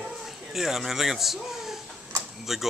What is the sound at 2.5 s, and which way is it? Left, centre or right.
Speech, centre.